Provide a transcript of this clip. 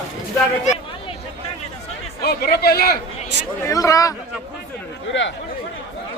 ಇದಾಗುತ್ತೆ. ಇಲ್ರಾ.